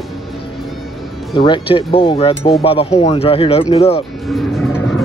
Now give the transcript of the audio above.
The RecTec bull, grab the bull by the horns right here to open it up.